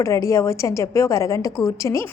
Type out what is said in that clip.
Ready అవ్వచ్చు అని చెప్పి ఒక అరగంట కూర్చుని.